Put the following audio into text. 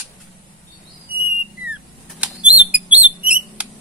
(no speech)